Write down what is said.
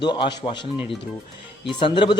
ಆಶ್ವಾಸನೆ ನೀಡಿದರು. ಈ ಸಂದರ್ಭದಲ್ಲಿ.